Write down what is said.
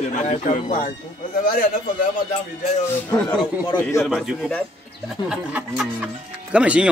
Kama si.